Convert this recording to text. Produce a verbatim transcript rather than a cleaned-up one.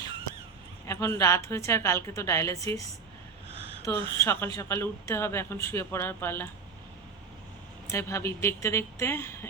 এখন রাত হয়েছে আর কালকে তো ডায়ালিসিস, তো সকাল সকাল উঠতে হবে, এখন শুয়ে পড়ার পালা। তাই ভাবি দেখতে দেখতে।